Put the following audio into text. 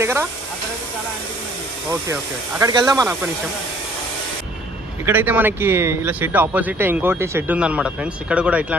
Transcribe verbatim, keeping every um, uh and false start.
దగ్గర? Okay okay, అక్కడికి వెళ్దాం అన్న ఒక్క నిమిషం. ఇక్కడైతే మనకి ఇలా షెడ్ ఆపోజిట్ ఇంకోటి షెడ్ ఉందన్నమాట ఫ్రెండ్స్. ఇక్కడ కూడా ఇట్లా.